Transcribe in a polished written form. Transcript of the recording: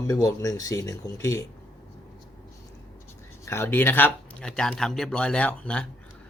ไปบวก141คงที่ ข่าวดีนะครับ อาจารย์ทำเรียบร้อยแล้วนะ